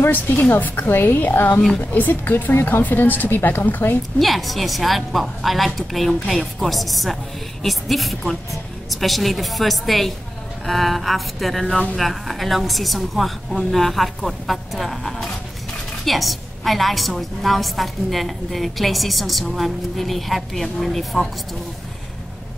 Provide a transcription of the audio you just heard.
Speaking of clay, is it good for your confidence to be back on clay? Yes. I like to play on clay, of course. It's difficult, especially the first day after a long season on hard court. But yes, I like so. Now it's starting the clay season, so I'm really happy. I'm really focused to.